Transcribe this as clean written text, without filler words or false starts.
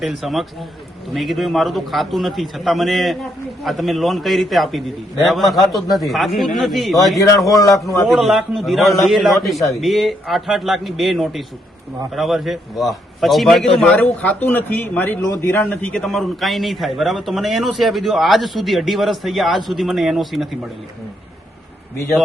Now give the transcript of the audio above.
પટેલ સમક્ષ. તો મેં કીધું, એ મારું તો ખાતું નથી, છતાં મને આ તમે લોન કઈ રીતે આપી દીધી? બેંકમાં ખાતું જ નથી. ખાતું જ નથી. તો આ ધિરાણ 16 લાખ નું. 16 લાખનું ધિરાણ, 2 લાખ, નોટિસ આવી. બે 8-8 લાખની બે નોટિસો, બરાબર છે? વાહ. પછી મેં કીધું, મારું ખાતું નથી, મારી લોન ધિરાણ નથી, કે તમારું કાંઈ નહીં થાય, બરાબર? તો મને એનઓસી આપી દો. આજ સુધી 2.5 વર્ષ થઈ ગયા, આજ સુધી મને એનઓસી નથી મળેલી. બીજા.